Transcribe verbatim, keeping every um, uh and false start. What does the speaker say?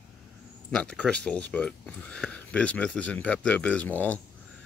Not the crystals, but bismuth is in Pepto-Bismol.